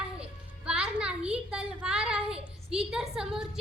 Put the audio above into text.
आहे. वार नाही, तलवार आहे ती तर समोरची.